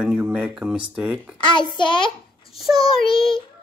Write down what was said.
When you make a mistake, I say sorry.